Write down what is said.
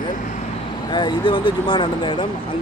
இது வந்து ஜும்மா நடந்த இடம்.